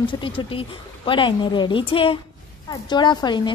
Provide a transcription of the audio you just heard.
છૂટી છૂટી પડાઈને રેડી છે. ચોળાફળીને.